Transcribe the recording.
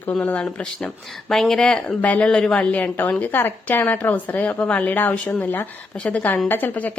എന്നുള്ളതാണ് പ്രശ്നം. ഭയങ്കര ബലമുള്ളൊരു വള്ളിയാണ് കേട്ടോ. എനിക്ക് കറക്റ്റാണ് ആ ട്രൗസർ, അപ്പോൾ വള്ളിയുടെ ആവശ്യമൊന്നുമില്ല. പക്ഷെ അത് കണ്ടാൽ ചിലപ്പോൾ ചെക്കൻ.